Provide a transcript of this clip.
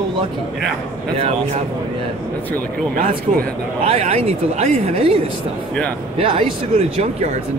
Lucky. Yeah, that's awesome. We have one. Yeah. That's really cool, man. That's cool. I didn't have any of this stuff. Yeah. Yeah, I used to go to junkyards and